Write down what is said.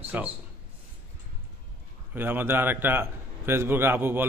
খাও। ওই আমাদের আর একটা ফেসবুকে আপু বলে।